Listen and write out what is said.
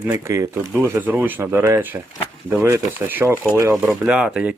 Тут дуже зручно, до речі, дивитися, що коли обробляти, які.